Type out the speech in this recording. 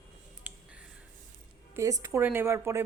Paste করে নেবার পরে।